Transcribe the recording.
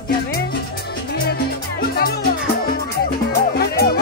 Ya ven, miren. Un saludo.